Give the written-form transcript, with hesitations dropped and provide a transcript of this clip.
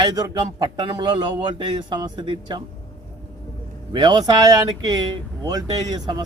రాయదుర్గం పట్టణంలో లో వోల్టేజీ సమస్య తీర్చాం. వ్యవసాయానికి వోల్టేజీ సమస్య.